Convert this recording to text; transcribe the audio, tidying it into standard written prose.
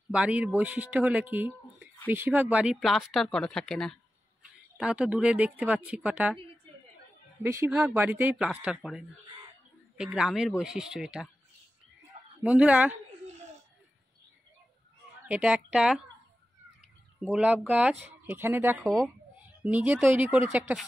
বাড়ির বৈশিষ্ট্য হলে কি, বেশিরভাগ বাড়ি প্লাস্টার করা থাকে না। তাও তো দূরে দেখতে পাচ্ছি কটা, বেশিরভাগ বাড়িতেই প্লাস্টার করে না। এই গ্রামের বৈশিষ্ট্য এটা। বন্ধুরা, এটা একটা গোলাপ গাছ। এখানে দেখো নিজে তৈরি করেছে একটা।